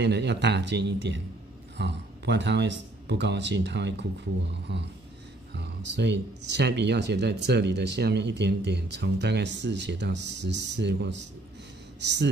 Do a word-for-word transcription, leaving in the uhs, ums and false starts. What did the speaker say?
的要大间一点，啊，不然他会不高兴，他会哭哭哦，哈。好，所以下一笔要写在这里的下面一点点，从大概四写到十四或四。